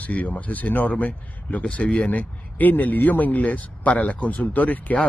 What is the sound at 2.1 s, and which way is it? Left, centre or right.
Speech, left.